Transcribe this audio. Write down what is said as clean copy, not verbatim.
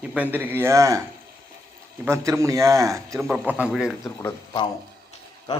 இப்போ எந்திரிக்கிறியா? இப்போ திரும்பினியா? திரும்புறப்போ நான் வீடியோ எடுத்துடக்கூடாது, பாவம்.